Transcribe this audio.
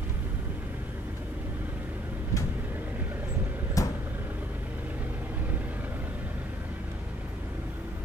(no speech)